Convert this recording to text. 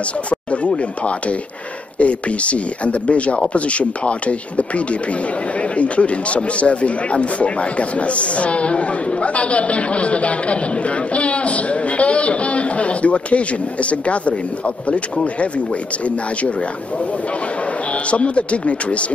From the ruling party, APC, and the major opposition party, the PDP, including some serving and former governors. The occasion is a gathering of political heavyweights in Nigeria. Some of the dignitaries.